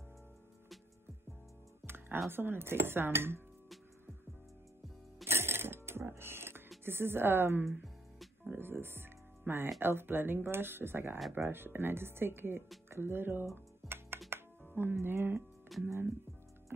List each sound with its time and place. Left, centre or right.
1.8 s music: centre
2.2 s speech: right
5.2 s music: right
6.8 s speech: right
13.8 s music: right
14.8 s speech: right
15.7 s speech: centre